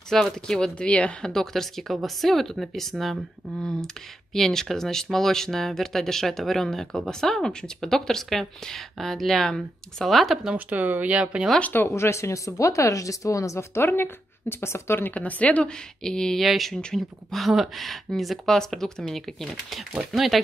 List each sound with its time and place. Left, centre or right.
0.1 s speech: centre
1.3 s speech: centre
3.6 s speech: centre
10.7 s speech: right
11.8 s speech: left
15.0 s speech: left
16.0 s speech: centre
16.3 s speech: centre
20.1 s speech: centre